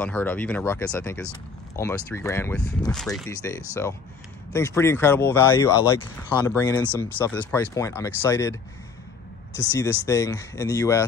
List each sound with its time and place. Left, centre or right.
0.0 s speech: centre
9.7 s speech: centre